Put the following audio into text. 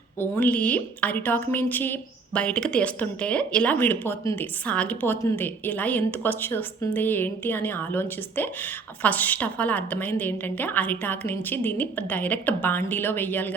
Only అరిటాకు మించి బయటకు తీస్తుంటే ఇలా విడిపోతుంది, సాగిపోతుంది. ఇలా ఎందుకు వచ్చేస్తుంది ఏంటి అని ఆలోచిస్తే first of all అర్థమైంది ఏంటంటే అరిటాకు నుంచి దీన్ని డైరెక్ట్ బాండీలో వెయ్యాలి.